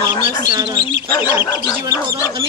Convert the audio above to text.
Mama sat on. Oh yeah. Did you want to hold on? Let me.